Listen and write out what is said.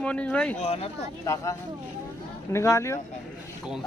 मोनिश भाई निकालियो। कौन?